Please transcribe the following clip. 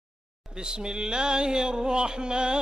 بسم الله الرحمن.